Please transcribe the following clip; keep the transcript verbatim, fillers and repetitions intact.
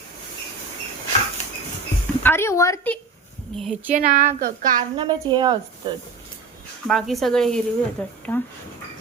अरे वरती ह्याचे ना क- कारनामेच हे असतात, बाकी सगळे हिरवे आहेत वाटतं.